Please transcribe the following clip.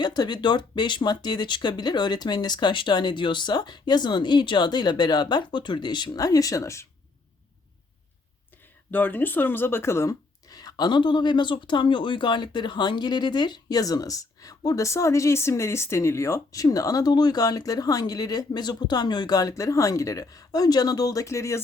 Tabii 4-5 maddeye de çıkabilir. Öğretmeniniz kaç tane diyorsa yazının icadıyla beraber bu tür değişimler yaşanır. Dördüncü sorumuza bakalım. Anadolu ve Mezopotamya uygarlıkları hangileridir? Yazınız. Burada sadece isimleri isteniliyor. Şimdi Anadolu uygarlıkları hangileri, Mezopotamya uygarlıkları hangileri? Önce Anadolu'dakileri yazalım.